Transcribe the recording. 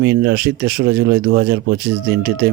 মীন রাশি 3রা জুলাই 2025 দিনটিতে।